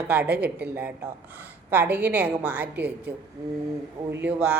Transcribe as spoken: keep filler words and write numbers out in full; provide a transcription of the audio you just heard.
കടുകിട്ടില്ല കേട്ടോ. കടുകിനെ അങ്ങ് മാറ്റി വെച്ചു. ഉലുവ.